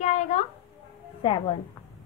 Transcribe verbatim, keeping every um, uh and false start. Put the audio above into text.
क्या आएगा? सेवन।